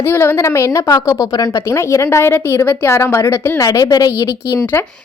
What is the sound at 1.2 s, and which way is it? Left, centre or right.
Speech, left.